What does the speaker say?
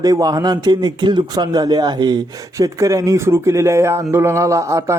वाहनांचे देखील नुकसान झाले आहे. शेतकऱ्यांनी सुरू केलेल्या या आंदोलनाला आता